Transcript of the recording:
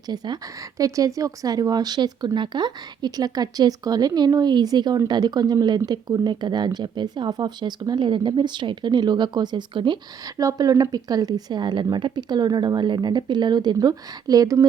తెచ్చేసి ఒకసారి వాష్ చేసుకున్నాక ఇట్లా కట్ చేసుకోవాలి. నేను ఈజీగా ఉంటుంది, కొంచెం లెంత్ ఎక్కువ ఉన్నాయి కదా అని చెప్పేసి ఆఫ్ ఆఫ్ చేసుకున్నా. లేదంటే మీరు స్ట్రైట్గా నిలువుగా కోసేసుకొని లోపల ఉన్న పిక్కలు తీసేయాలన్నమాట. పిక్కలు ఉండడం వల్ల ఏంటంటే పిల్లలు తినరు. లేదు.